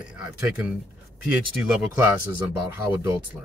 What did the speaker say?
I've taken PhD level classes about how adults learn.